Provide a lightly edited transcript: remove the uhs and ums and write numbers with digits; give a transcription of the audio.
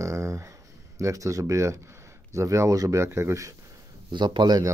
Nie chcę, żeby je zawiało, żeby jakiegoś zapalenia.